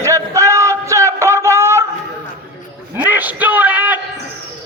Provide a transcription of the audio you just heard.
যে তারা হচ্ছে বর্বর, নিষ্ঠুর এক।